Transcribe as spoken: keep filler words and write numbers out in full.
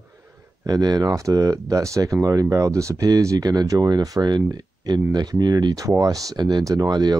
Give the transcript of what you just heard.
And then after that second loading barrel disappears, you're gonna join a friend in the community twice and then deny the